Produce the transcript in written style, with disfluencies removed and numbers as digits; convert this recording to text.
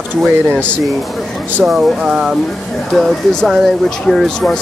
To wait and see. So the design language here is once